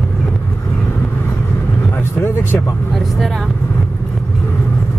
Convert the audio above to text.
Αριστερά ή δεξιά πάμε; Αριστερά.